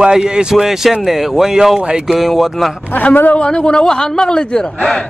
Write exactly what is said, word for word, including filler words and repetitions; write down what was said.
Waaye isweeshanne wanyow haygoyn wadna. Axmedow, aniguna waxaan maqli jira.